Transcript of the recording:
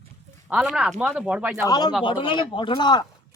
હાલ હમણાં હાથમાં આવે તો ભોળ પાઈ જાવ. હાલો, ભોટો લે, ભોટો લાવ.